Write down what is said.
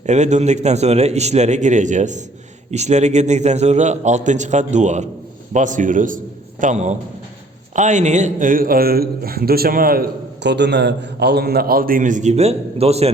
Eve döndükten sonra işlere gireceğiz. İşlere girdikten sonra 6. kat duvar. Basıyoruz. Tamam. Aynı döşeme kodunu alımını aldığımız gibi dosya.